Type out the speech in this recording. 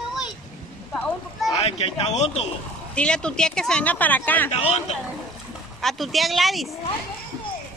Ay, que ahí está hondo. Dile a tu tía que se venga para acá. Está hondo. A tu tía Gladys.